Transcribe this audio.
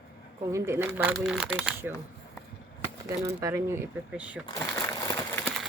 Kung hindi nagbago yung presyo, ganun pa rin yung ipipresyo ko.